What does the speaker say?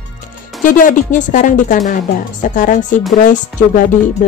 Jadi adiknya sekarang di Kanada, sekarang si Grace juga di